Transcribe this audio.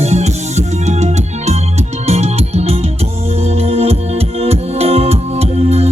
โอ้ย